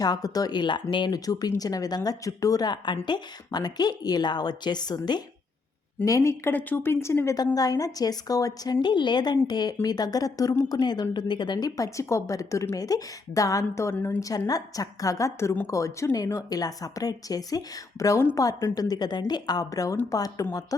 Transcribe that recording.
చాకుతో ఇలా నేను చూపించిన విధంగా చుట్టూరా అంటే మనకి ఇలా వచ్చేస్తుంది. నేను ఇక్కడ చూపించిన విధంగా అయినా చేసుకోవచ్చండి. లేదంటే మీ దగ్గర తురుముకునేది ఉంటుంది కదండి, పచ్చి కొబ్బరి తురిమేది, దాంతో నుంచన్నా చక్కగా తురుముకోవచ్చు. నేను ఇలా సపరేట్ చేసి బ్రౌన్ పార్ట్ ఉంటుంది కదండి, ఆ బ్రౌన్ పార్ట్ మొత్తం.